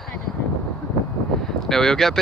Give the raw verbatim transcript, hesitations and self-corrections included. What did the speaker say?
I don't know. No, we'll get a bit.